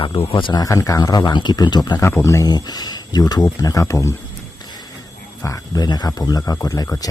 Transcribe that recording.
ากดูโฆษณาขั้นกลางระหว่างคลิปจนจบนะครับผมใน YouTube นะครับผม ฝากด้วยนะครับผมแล้วก็กดไลค์กดแชร์